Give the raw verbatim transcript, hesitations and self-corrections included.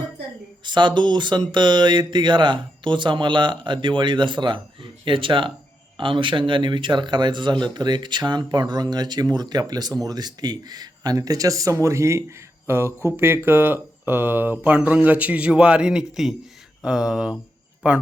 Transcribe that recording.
साधू संत येती घरा तोच आम्हाला दिवाळी दसरा. याच्या अनुषंगाने विचार करायचं झालं तर एक छान पांडुरंगाची मूर्ती आपल्यासमोर दिसती आणि त्याच्याच समोर ही अ, खूप एक अ, पांडुरंगाची जी वारी निघती अ, पांडु.